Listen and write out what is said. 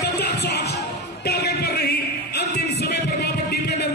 Target पर नहीं, अंतिम समय पर वहां पर डिफेंडर।